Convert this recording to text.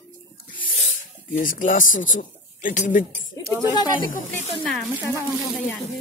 This glass also little bit. Picture natin kompleto na. Masarap, maganda yan.